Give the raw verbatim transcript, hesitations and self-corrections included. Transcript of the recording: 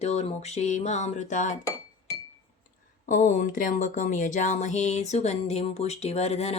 मृत्योर्मुक्षीमामृतात्. ॐ त्र्यम्बकं यजामहे सुगन्धिं पुष्टिवर्धनम्.